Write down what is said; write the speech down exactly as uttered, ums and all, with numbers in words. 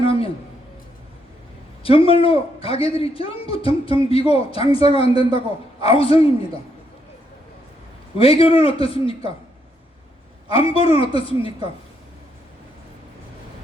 하면 정말로 가게들이 전부 텅텅 비고 장사가 안 된다고 아우성입니다. 외교는 어떻습니까? 안보는 어떻습니까?